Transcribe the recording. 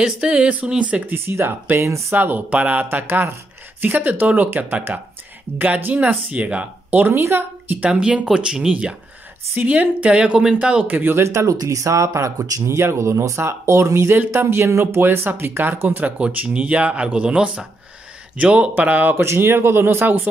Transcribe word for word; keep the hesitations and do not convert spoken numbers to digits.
Este es un insecticida pensado para atacar. Fíjate todo lo que ataca. Gallina ciega, hormiga y también cochinilla. Si bien te había comentado que Biodelta lo utilizaba para cochinilla algodonosa, Hormidel también lo puedes aplicar contra cochinilla algodonosa. Yo para cochinilla algodonosa uso